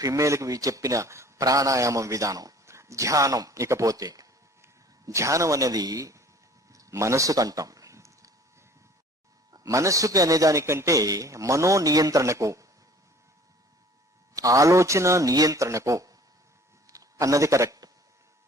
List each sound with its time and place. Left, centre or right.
0.0 s a man's voice: right
4.6 s a man's voice: right
6.7 s a sound: right
9.5 s a man's voice: right
14.3 s a man's voice: right
16.8 s a sound: right